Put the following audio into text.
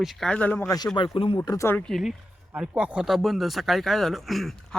काय झालं, मग अशी बायकोने मोटर चालू केली आणि कॉक होता बंद. सकाळी काय झालं?